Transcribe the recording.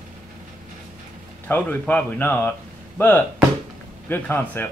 Totally probably not, but good concept.